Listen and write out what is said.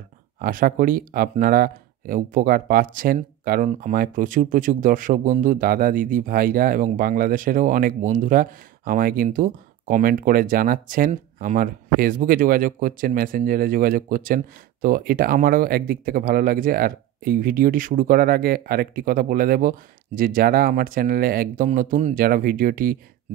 আশা করি আপনারা উপকার পাচ্ছেন, কারণ আমায় প্রচুর প্রচুর দর্শক বন্ধু, দাদা দিদি ভাইরা এবং বাংলাদেশেরও অনেক বন্ধুরা আমায় কিন্তু কমেন্ট করে জানাচ্ছেন, আমার ফেসবুকে যোগাযোগ করছেন, মেসেঞ্জারে যোগাযোগ করছেন। তো এটা আমারও একদিক থেকে ভালো লাগছে। আর এই ভিডিওটি শুরু করার আগে আরেকটি কথা বলে দেব যে যারা আমার চ্যানেলে একদম নতুন, যারা ভিডিওটি